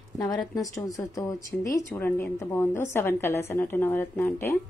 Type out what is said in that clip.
నవరత్న stones తో వచ్చింది. చూడండి ఎంత బాగుందో. 7 కలర్స్ అన్నట్టు నవరత్న అంటే.